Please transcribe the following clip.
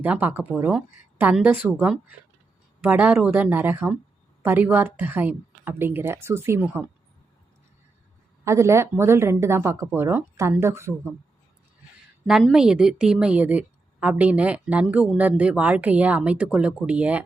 தான் பார்க்க போகிறோம். தந்த சுகம், வடாரோத நரகம், பரிவார்த்தகம் அப்படிங்கிற சுசிமுகம். அதில் முதல் ரெண்டு தான் பார்க்க போகிறோம். தந்த சுகம், நன்மை எது தீமை எது அப்படின்னு நன்கு உணர்ந்து வாழ்க்கையை அமைத்து கொள்ளக்கூடிய.